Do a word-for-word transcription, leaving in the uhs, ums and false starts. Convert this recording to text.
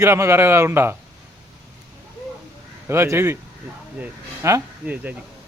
கிராமம் வேறு ஏதாவது உண்டா? ஏதாவது செய்தி? ஆ. சரி.